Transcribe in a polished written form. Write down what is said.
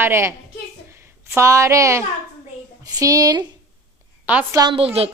Fare. Fare. Fil. Aslan bulduk.